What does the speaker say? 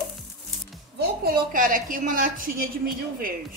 Vou colocar aqui uma latinha de milho verde.